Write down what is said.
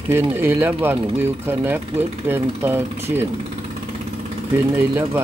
Pin 11 will connect with pin 13. Pin 11.